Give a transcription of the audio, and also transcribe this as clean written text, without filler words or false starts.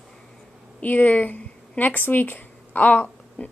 Either next week,